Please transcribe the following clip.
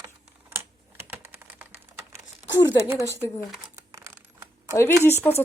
Kurde, nie da się tego. No i widzisz, po co.